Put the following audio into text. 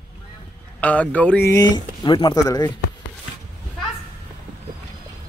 Gauri wait ಮಾಡ್ತಾ ಇದ್ದಾಳೆ.